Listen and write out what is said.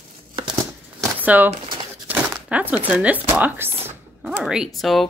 So that's what's in this box. All right, so